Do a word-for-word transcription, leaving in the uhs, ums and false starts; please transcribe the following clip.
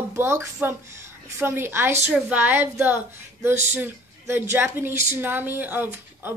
Book from from the I Survived the the the Japanese tsunami of, of.